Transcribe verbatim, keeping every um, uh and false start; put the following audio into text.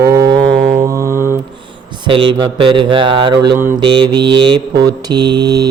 ஓம் செல்வ பெருக அருளும் தேவியே போற்றி.